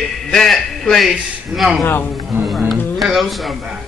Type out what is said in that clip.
That place known. Hello, somebody.